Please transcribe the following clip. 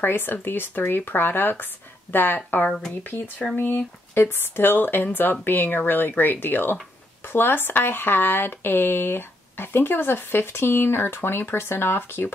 Price of these three products that are repeats for me, it still ends up being a really great deal. Plus I had I think it was a 15 or 20% off coupon.